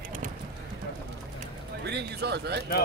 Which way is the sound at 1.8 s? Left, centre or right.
Right.